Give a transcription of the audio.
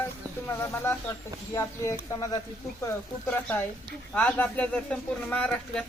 तुम्हाला मला असं वाटतं की ही आपली एक समाजातली कुप्रथा आहे. आज आपल्या जर संपूर्ण महाराष्ट्रात.